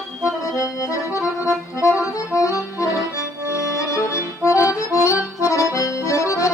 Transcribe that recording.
(no speech)